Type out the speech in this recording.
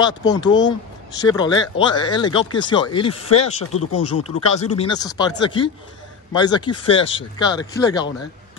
4.1, Chevrolet, ó, é legal porque assim, ó, ele fecha todo o conjunto. No caso, ilumina essas partes aqui, mas aqui fecha. Cara, que legal, né?